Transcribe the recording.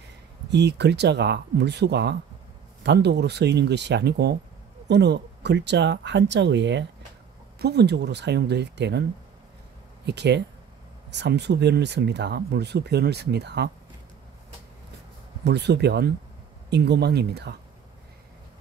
이 글자가 물수가 단독으로 쓰이는 것이 아니고 어느 글자 한자에 부분적으로 사용될 때는 이렇게 삼수변을 씁니다. 물수변을 씁니다. 물수변 임금왕입니다.